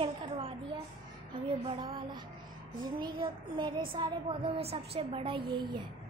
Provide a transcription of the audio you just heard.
करवा दिया। अब ये बड़ा वाला, जितनी का मेरे सारे पौधों में सबसे बड़ा यही है।